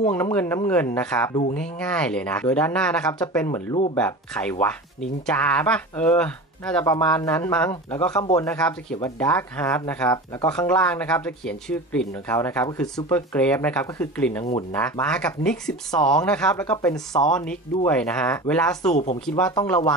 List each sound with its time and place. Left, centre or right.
0.1 s speech: centre
18.9 s speech: left
19.2 s speech: centre